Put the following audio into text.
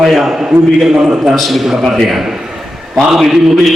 രൂപീകരണം നടത്താൻ ശ്രമിക്കുന്ന പാർട്ടിയാണ്. പാർലമെന്റിനുള്ളിൽ.